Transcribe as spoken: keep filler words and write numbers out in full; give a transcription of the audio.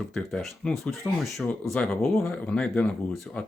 Теж. Ну, суть в тому, що зайва волога, вона йде на вулицю, а